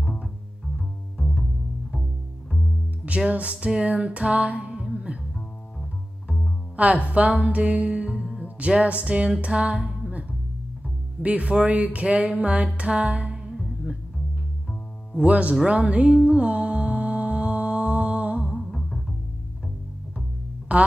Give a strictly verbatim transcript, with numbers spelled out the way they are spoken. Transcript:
Just in time, I found you just in time. Before you came, my time was running low.